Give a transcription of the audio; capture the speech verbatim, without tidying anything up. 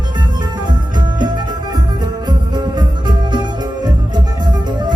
(no speech)